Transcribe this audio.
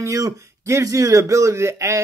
Gives you the ability to add